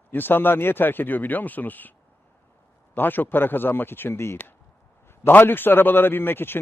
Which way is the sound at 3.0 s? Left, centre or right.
Left.